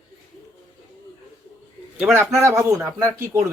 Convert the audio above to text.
এবার আপনারা ভাবুন আপনারা কি করবেন।